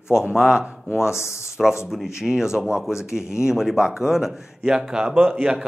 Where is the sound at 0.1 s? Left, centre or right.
Centre.